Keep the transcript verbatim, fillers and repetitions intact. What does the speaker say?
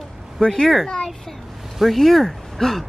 We're here. We're here.